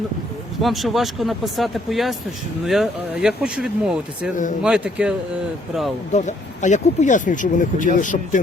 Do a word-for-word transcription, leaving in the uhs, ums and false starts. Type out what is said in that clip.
Вам що, важко написати пояснюючу? Ну я, а я хочу відмовитися, я маю таке е, право. Добре. А яку пояснюючу вони хотіли, щоб ти